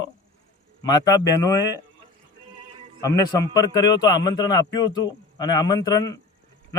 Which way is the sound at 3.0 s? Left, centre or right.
Centre.